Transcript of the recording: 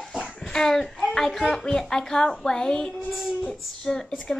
And I can't wait. It's gonna.